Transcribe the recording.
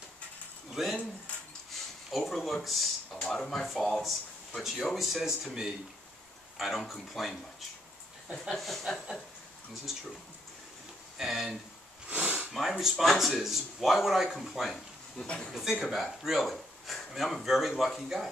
Lynn overlooks a lot of my faults, but she always says to me, I don't complain much. This is true. And my response is, why would I complain? Think about it, really. I mean, I'm a very lucky guy.